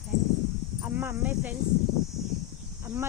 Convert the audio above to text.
Friends, అమ్మ అమ్మే friends. అమ్మ.